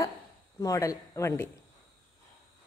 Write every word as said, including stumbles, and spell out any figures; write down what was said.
Model വണ്ടി.